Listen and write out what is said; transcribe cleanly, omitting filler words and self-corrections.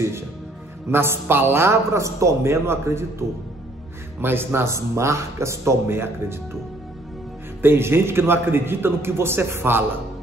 Nas palavras Tomé não acreditou, mas nas marcas Tomé acreditou. Tem gente que não acredita no que você fala.